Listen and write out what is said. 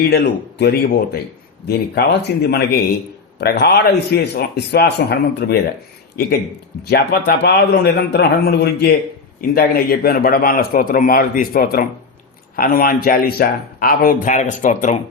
పీడలు తొలగిపోతాయి. దీనికి కావాల్సింది మనకి ప్రగాఢ విశ్వాసం హనుమంతుడి మీద. ఇక జప తపాదులు నిరంతరం హనుమనుడి గురించే ఇందాక నేను చెప్పాను, బడబానల స్తోత్రం, మారుతి స్తోత్రం, హనుమాన్ చాలీసా, ఆపదుద్ధారక స్తోత్రం.